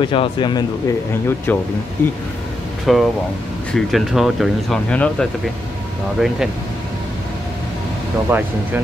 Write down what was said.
下四样面组 ANU 901车往区间车901车往圈车在这边，然后 Rain 10，小白行圈。